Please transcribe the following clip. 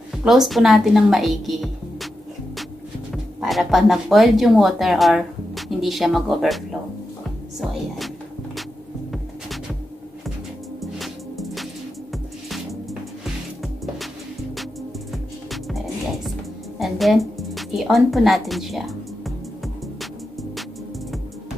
Close po natin ng maigi para pag nag-boil yung water or hindi siya mag-overflow. So, ayan. Ayan guys. And then, i-on po natin siya.